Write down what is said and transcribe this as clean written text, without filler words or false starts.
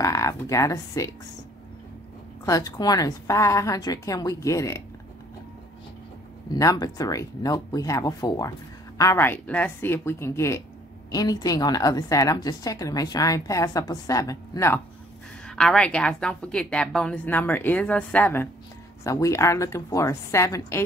5. We got a 6. Clutch corner is 500. Can we get it? Number 3. Nope, we have a 4. All right, let's see if we can get anything on the other side. I'm just checking to make sure I ain't pass up a 7. No. All right, guys, don't forget that bonus number is a 7. So we are looking for a 7, 8.